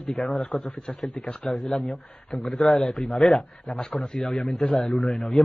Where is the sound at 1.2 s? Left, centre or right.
Centre.